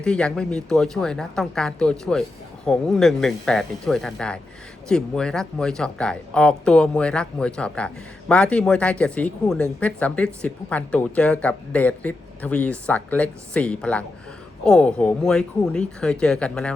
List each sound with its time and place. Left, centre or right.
0.0 s speech: centre